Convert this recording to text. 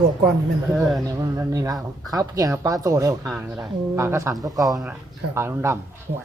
บอกก่อนนี่แม่นบ่ เออนี่มันนี่ละเขาเกี่ยงกับปลาโตได้หางก็ได้ โอ้ ปลากระสันตัวกองละ ครับ ปลาดำ ห่วย